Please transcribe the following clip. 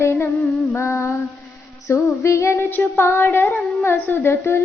నమ్మ సువ్వియనుచు పాడరమ్మ సుదతులు.